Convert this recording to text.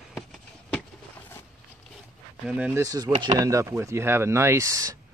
And then this is what you end up with. You have a nice